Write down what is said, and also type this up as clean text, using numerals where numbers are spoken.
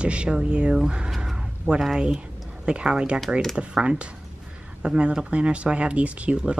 To show you how I decorated the front of my little planner. So I have these cute little